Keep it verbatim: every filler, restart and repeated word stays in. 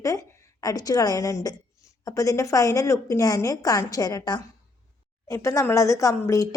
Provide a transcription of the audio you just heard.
അടിച്ച് കളയണുണ്ട്. അപ്പോൾ ഇതിന്റെ ഫൈനൽ ലുക്ക് ഞാൻ കാണിച്ചു തരാം കേട്ടോ. ഇപ്പം നമ്മളത് കംപ്ലീറ്റ്.